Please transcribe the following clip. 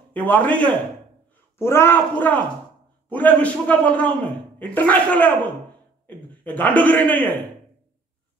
ये वार्निंग है, पूरा पूरा पूरे विश्व का बोल रहा हूं मैं, इंटरनेशनल है, अब ये गांडूगिरी नहीं है।